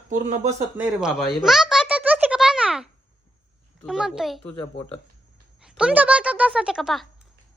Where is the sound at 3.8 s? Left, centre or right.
Centre.